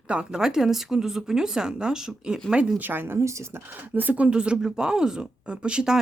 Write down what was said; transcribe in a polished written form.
Так, давайте я на секунду зупинюся, да, щоб і Made in China, ну, естественно. На секунду зроблю паузу, почитаю.